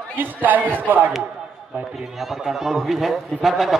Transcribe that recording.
इस time score आगे बेहतरीन यहाँ पर कंट्रोल हुई है डिफेंस।